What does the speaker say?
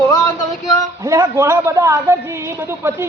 તમે કયો? અલ્યા, ઘોડા બધા આગળ છે, એ બધું પતી.